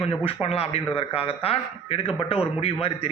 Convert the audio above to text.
கொஞ்சம் புஷ் பண்ணலாம் அப்படின்றதற்காகத்தான் எடுக்கப்பட்ட ஒரு முடிவு மாதிரி தெரியும்.